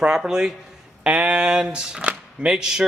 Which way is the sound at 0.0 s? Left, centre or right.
Centre.